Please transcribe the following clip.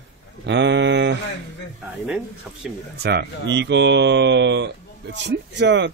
아, 아이는 접시입니다. 자, 이거 진짜.